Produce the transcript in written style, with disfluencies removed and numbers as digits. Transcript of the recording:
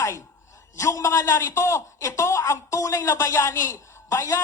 Yung mga narito, ito ang tunay na bayani. Bayani.